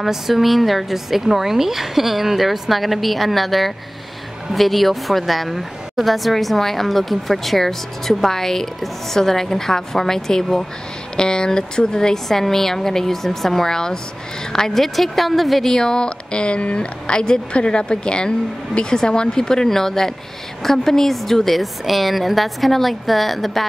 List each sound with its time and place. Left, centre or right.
0.0 s a woman's voice: centre
15.7 s a woman's voice: centre